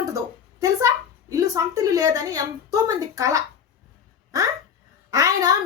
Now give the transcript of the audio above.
ఉంటుందో తెలుసా? ఇల్లు సొంత ఇల్లు లేదని ఎంతో మంది కల. ఆయన.